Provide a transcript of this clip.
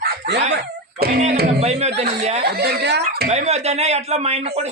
పైనే కదా భయమే వద్దనింది. వద్దంటే? భయమే వద్దనే ఎట్లా మా ఆయన కూడా.